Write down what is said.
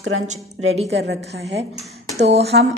Crunch ready कर रखा है। तो हम